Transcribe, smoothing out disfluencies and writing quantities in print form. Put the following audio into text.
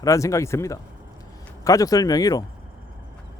생각이 듭니다. 가족들 명의로.